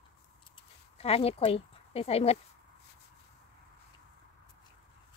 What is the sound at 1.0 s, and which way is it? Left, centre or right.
Speech, left.